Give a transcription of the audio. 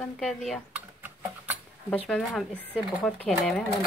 बंद कर दिया। बचपन में हम इससे बहुत खेले हुए, हमें।